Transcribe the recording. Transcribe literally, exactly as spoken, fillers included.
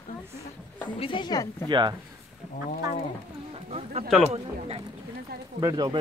우리 셋이 앉자. या चलो बैठ जाओ।